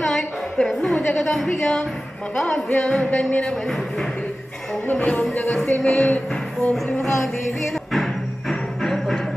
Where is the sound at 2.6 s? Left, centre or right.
Centre.